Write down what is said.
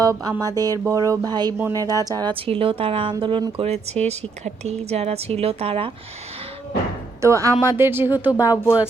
আমাদের বড় ভাই বোনেরা যারা ছিল তারা আন্দোলন করেছে, শিক্ষার্থী যারা ছিল তারা। তো আমাদের যেহেতু বাবু।